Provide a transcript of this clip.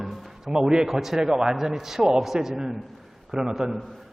정말 우리의 거칠애가 완전히 치워 없애지는 그런 어떤